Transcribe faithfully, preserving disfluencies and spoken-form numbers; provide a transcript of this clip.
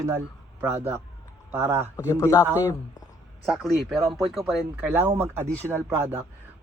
Product para Maging yun din productive. ang- Exactly. Pero ang point ko pa rin, kailangan mo mag-additional product.